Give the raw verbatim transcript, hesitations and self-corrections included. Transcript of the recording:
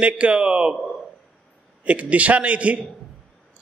एक एक दिशा नहीं थी।